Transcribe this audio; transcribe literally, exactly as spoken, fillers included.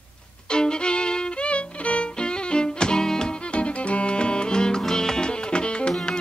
(no speech)